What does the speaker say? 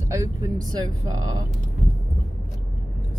Opened so far.